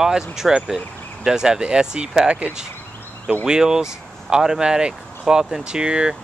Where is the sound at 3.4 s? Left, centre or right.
Centre.